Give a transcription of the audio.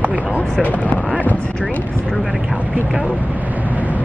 We also got drinks. Drew got a Calpico.